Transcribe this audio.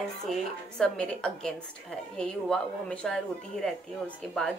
से सब मेरे अगेंस्ट है। यही हुआ, वो हमेशा रोती ही रहती है। उसके बाद।